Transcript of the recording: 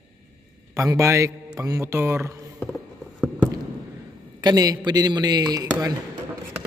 Pang bike, pang motor. Kani pwede nimo ni kuan.